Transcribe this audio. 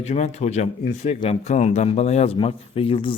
Ercüment Hocam Instagram kanalından bana yazmak ve yıldız